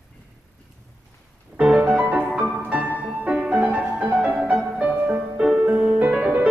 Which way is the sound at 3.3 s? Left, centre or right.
Centre.